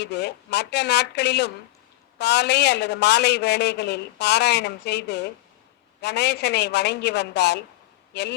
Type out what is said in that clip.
மற்ற நாட்களிலும் காலை அல்லது மாலை வேளைகளில் பாராயணம் செய்து கணேசனை வணங்கி வந்தால்.